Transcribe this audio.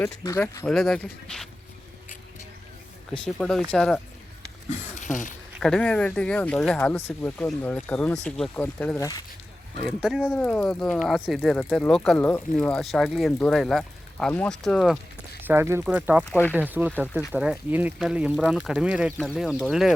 ಇಮ್ರಾನ್, ಒಳ್ಳೇದಾಗಲಿ. ಖುಷಿ ಪಡೋ ವಿಚಾರ. ಕಡಿಮೆ ರೇಟಿಗೆ ಒಂದು ಒಳ್ಳೆ ಹಾಲು ಸಿಗಬೇಕು, ಒಂದು ಒಳ್ಳೆ ಕರುನು ಸಿಗಬೇಕು ಅಂತೇಳಿದ್ರೆ ಎಂಥರಿಗಾದರೂ ಒಂದು ಆಸೆ ಇದ್ದೇ ಇರುತ್ತೆ. ಲೋಕಲ್ಲು ನೀವು ಶಾಗ್ಲಿ ಏನು ದೂರ ಇಲ್ಲ. ಆಲ್ಮೋಸ್ಟ್ ಶಾಗ್ಲಿಲಿ ಕೂಡ ಟಾಪ್ ಕ್ವಾಲಿಟಿ ಹಸುಗಳು ತರ್ತಿರ್ತಾರೆ. ಈ ನಿಟ್ಟಿನಲ್ಲಿ ಇಮ್ರಾನು ಕಡಿಮೆ ರೇಟ್ನಲ್ಲಿ ಒಂದು ಒಳ್ಳೆ.